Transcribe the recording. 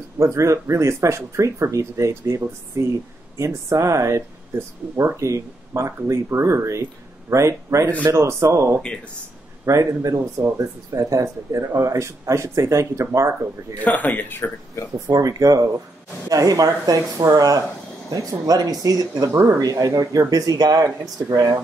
It was really, really a special treat for me today to be able to see inside this working Makgeolli brewery right in the middle of Seoul. Yes. Right in the middle of Seoul. This is fantastic. And oh, I should say thank you to Mark over here. Oh, yeah, sure. Go. Before we go. Yeah, hey Mark, thanks for letting me see the brewery. I know you're a busy guy on Instagram.